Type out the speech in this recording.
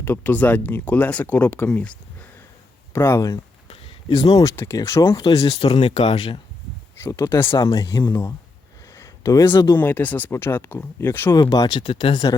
Тобто задні колеса, коробка, міст. Правильно. І знову ж таки, якщо вам хтось зі сторони каже, що то те саме гімно, то ви задумайтеся спочатку, якщо ви бачите те зараз.